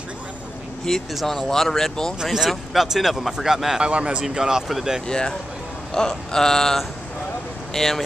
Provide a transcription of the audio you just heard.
Heath is on a lot of Red Bull right now. About 10 of them. I forgot math. My alarm hasn't even gone off for the day. Yeah. Oh, and we